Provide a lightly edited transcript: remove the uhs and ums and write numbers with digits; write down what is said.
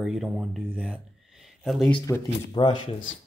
You don't want to do that. At least with these brushes.